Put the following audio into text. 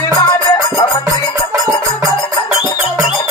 మంత్రి.